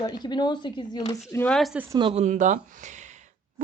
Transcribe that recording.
2018 yılı üniversite sınavında.